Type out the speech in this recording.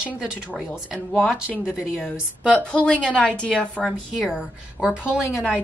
The tutorials and watching the videos, but pulling an idea from here or pulling an idea.